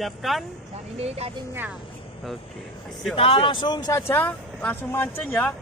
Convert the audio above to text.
Siapkan. Dan ini cacingnya. Oke. Kita langsung saja, langsung mancing ya.